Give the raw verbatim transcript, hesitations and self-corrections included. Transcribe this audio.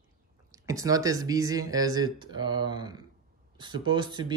It's not as busy as it uh, supposed to be.